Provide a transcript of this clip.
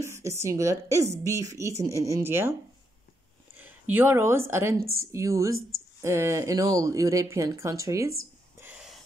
Singular. Is beef eaten in India? Euros aren't used in all European countries.